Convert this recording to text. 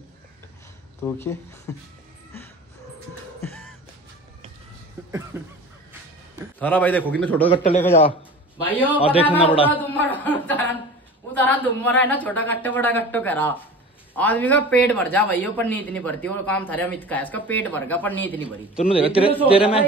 तो क्या थारा भाई देखो कितना छोटा कट्टा लेकर जा। भाइयों और देखना बड़ा। उतारा दुम्मरा है ना, छोटा कट्टा बड़ा कट्टो करा। आदमी का पेट भर जा भाइयों, पर नींद नहीं भरती। और काम थारे अमित का है, इसका पेट भर गया पर नींद नहीं भरी। तूने देखा तेरे में।